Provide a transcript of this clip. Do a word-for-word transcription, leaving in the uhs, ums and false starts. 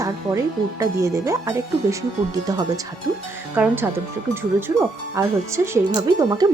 তারপরেই পুরটা দিয়ে দেবে। আর একটু বেশি পুর দিতে হবে ছাতুর, কারণ ছাতুটা একটু ঝুরো ঝুরো, আর হচ্ছে সেইভাবেই তোমাকে।